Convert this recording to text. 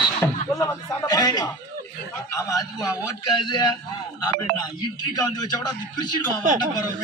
உள்ள வந்து சண்டை போடுறான். அவன் அதுவா ஓட்காது அப்படின்னா இட்லி கலந்து வச்சா கூட அது பிரிச்சிடுவான். அவன் போறவங்க.